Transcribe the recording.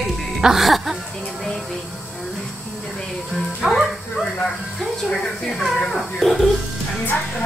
Lifting a baby. Lifting the baby. Too relaxed. I can see that you're not. And you have to.